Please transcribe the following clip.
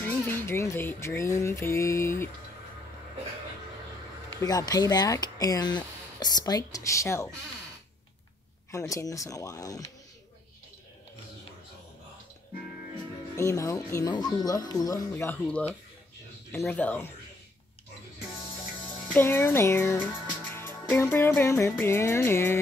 Dream Feet, Dream Feet, Dream Feet. We got Payback and Spiked Shell. Haven't seen this in a while. Emo, Emo, Hula, Hula. We got Hula and Ravel. Bear, bear, bear, bear, bear, bear, bear.